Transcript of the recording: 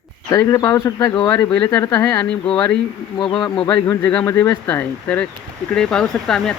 तर इकडे पाहू शकता, गोवारी बैल चारत आहे आणि गोवारी मोबाईल घेऊन जगामध्ये व्यस्त आहे. तर इकडे पाहू शकता आम्ही.